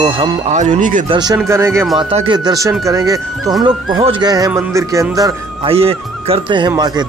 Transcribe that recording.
तो हम आज उन्हीं के दर्शन करेंगे, माता के दर्शन करेंगे। तो हम लोग पहुंच गए हैं मंदिर के अंदर। आइए करते हैं माँ के।